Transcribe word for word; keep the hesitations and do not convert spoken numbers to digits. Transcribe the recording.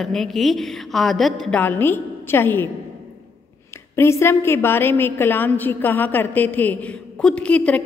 करने की आदत डालनी चाहिए। परिश्रम के बारे में कलाम जी कहा करते थे, खुद की तरक्की।